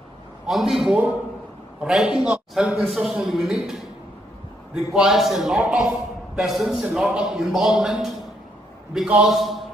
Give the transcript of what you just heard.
On the whole, writing a self-instructional unit requires a lot of patience, a lot of involvement, because